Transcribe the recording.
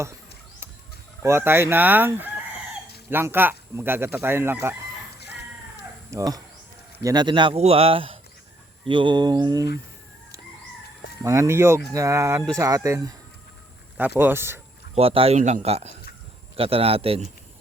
Kuha tayo ng langka. Magagata tayo ng langka. Oh. Diyan natin nakuha yung mga niyog na ando sa atin. Tapos kuha tayong langka. Gata natin.